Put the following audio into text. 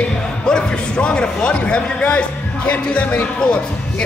But if you're strong enough, a lot of you heavier guys can't do that many pull-ups.